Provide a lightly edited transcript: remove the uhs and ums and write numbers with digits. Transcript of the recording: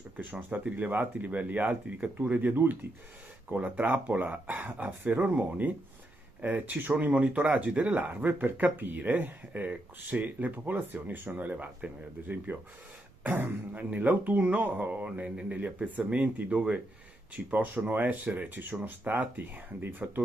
che sono stati rilevati livelli alti di catture di adulti con la trappola a ferormoni, ci sono i monitoraggi delle larve per capire se le popolazioni sono elevate. Noi, ad esempio, nell'autunno o negli appezzamenti dove ci possono essere, ci sono stati dei fattori